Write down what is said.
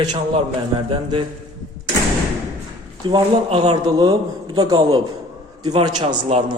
Pilləkənlər mərmərdəndir. Divarlar ağardılıb, burada qalıb divar kağızlarının.